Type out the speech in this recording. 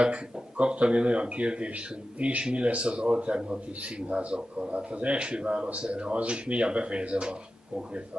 Kaptam én olyan kérdést, hogy és mi lesz az alternatív színházakkal? Hát az első válasz erre az, és mindjárt befejezem a konkrét.